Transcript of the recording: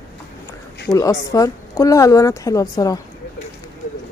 والاصفر، كلها الوانات حلوة بصراحة.